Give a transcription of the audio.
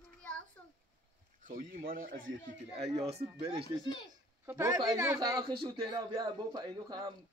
خب، ایمان اذیتی کنه. ای یاسو برش تسی. خب، بو پا اینو خواهم خشو تینا بیا، بو پا اینو خواهم.